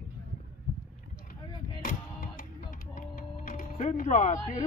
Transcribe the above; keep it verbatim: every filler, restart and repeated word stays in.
Sit and drive, kid.